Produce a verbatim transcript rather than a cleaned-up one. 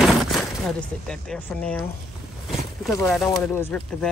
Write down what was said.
I'll just sit that there for now, because what I don't wanna do is rip the bag.